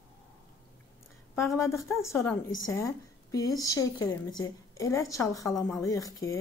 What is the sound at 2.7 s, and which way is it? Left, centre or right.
A woman's voice, centre.